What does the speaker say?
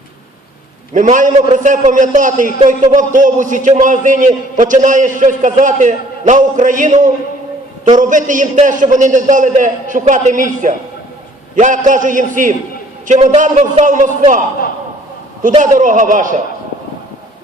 Ми маємо про це пам'ятати, і той, хто в автобусі чи в магазині починає щось казати на Україну, то робити їм те, щоб вони не знали, де шукати місця. Я кажу їм всім: чемодан, вокзал, Москва. Туди дорога ваша.